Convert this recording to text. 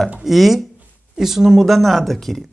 E isso não muda nada, querido.